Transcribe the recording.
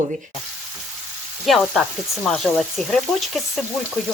Я отак підсмажила ці грибочки з цибулькою.